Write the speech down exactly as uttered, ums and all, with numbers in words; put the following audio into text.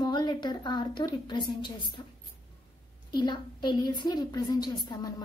Small letter ఆర్తో represent చేస్తాం. ఇలా ఎలీల్స్ని represent చేస్తాం అన్నమాట.